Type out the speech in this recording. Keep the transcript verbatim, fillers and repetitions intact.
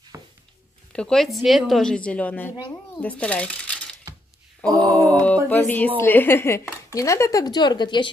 Какой цвет? Тоже зеленый. Зеленый. Доставай. О, О, повезло. Повисли. Не надо так дергать. Я.